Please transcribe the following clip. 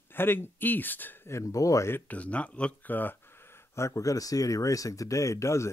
Heading east, and boy, it does not look like we're going to see any racing today, does it?